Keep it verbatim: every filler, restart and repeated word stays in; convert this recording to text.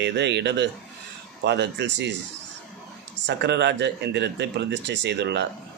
செய்து இடது பாதத்தில் ஸ்ரீ சக்கரராஜ எந்திரத்தை பிரதிஷ்டை செய்துள்ளார்.